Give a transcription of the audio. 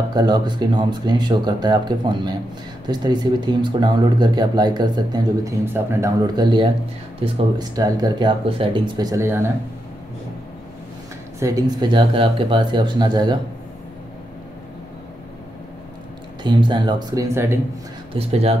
आपका lock screen, home screen show करता है आपके फ़ोन में। तो इस तरीके से भी थीम्स को डाउनलोड करके अप्लाई कर सकते हैं। जो भी थीम्स आपने डाउनलोड कर लिया है तो इसको स्टाइल करके आपको सेटिंग्स पे चले जाना है। सेटिंग्स पे जाकर आपके पास ये ऑप्शन आ जाएगा themes and lock screen setting. तो इस पर जा।